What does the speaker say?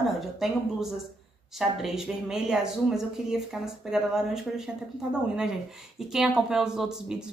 Laranja. Eu tenho blusas xadrez vermelha e azul, mas eu queria ficar nessa pegada laranja, porque eu já tinha até pintado a unha, né, gente? E quem acompanhou os outros vídeos